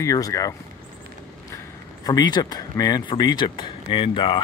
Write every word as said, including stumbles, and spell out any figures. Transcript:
Years ago. From Egypt, man, from Egypt. And uh,